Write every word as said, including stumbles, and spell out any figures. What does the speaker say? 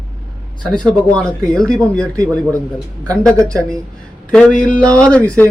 சனீஸ்வர பகவானுக்கு எல் தீபம் ஏற்றி வழிபடுங்கள். கண்டக சனி தேவையில்லாத விஷயங்கள்.